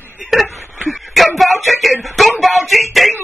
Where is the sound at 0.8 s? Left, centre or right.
Centre.